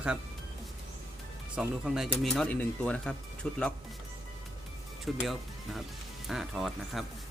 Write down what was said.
ครับ ส่องดูข้างในจะมีน็อตอีกหนึ่งตัวนะครับ ชุดล็อก ชุดเบลนะครับถอดนะครับ